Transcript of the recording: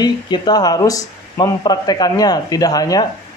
Kita harus mempraktekannya, tidak hanya